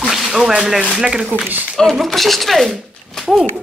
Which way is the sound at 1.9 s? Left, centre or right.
Centre.